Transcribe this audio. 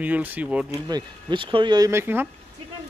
You'll see what we'll make. Which curry are you making, huh? Chicken.